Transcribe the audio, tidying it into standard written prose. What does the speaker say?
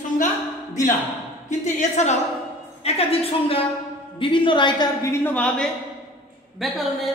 সংজ্ঞা দিলাম, কিন্তু এছাড়াও একাধিক সংজ্ঞা বিভিন্ন রাইটার বিভিন্নভাবে ব্যাকরণের।